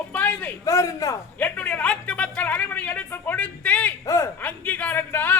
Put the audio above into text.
இது? வேற என்ன? என்னுடைய நாட்டு மக்கள் அனைவரும் எனக்கு கொடுத்து அங்கீகாரம்.